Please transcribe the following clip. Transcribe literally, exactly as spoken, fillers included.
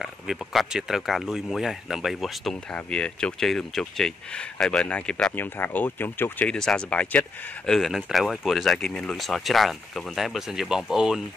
វាប្រកាសជាត្រូវការលុយមួយហើយ ដើម្បីវាស់ស្ទង់ថាវាជោគជ័យឬមិនជោគជ័យ។ ហើយបើណាគេប្រាប់ខ្ញុំថា អូ ខ្ញុំជោគជ័យដោយសារសប្បាយចិត្ត អឺ អានឹងត្រូវហើយ ព្រោះដោយសារគេមានលុយសល់ច្រើន។ ក៏ប៉ុន្តែបើសិនជាបងប្អូន